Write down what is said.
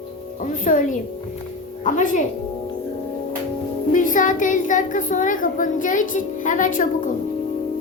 Onu söyleyeyim. Ama 1 saat 50 dakika sonra kapanacağı için hemen çabuk olun.